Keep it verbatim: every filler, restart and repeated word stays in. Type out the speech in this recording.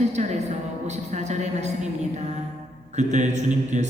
칠 절에서 오십사 절의 말씀입니다. 그때 주님께서